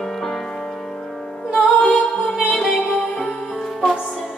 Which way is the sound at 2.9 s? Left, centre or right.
Centre.